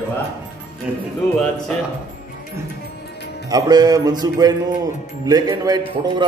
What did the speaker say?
વાહ, શું વાત છે. આપણે મનસુખભાઈનું black and white photograph.